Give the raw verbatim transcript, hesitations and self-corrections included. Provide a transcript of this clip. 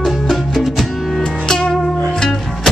(no speech)